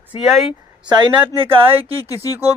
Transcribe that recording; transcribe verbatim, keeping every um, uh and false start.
सी आई साईनाथ ने कहा है कि किसी को।